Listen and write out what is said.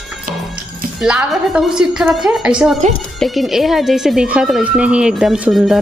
लाल रथे तहू सिट्ठ रथे, ऐसे होथे, लेकिन ए ह जैसे दिखत वैसने ही एकदम सुंदर।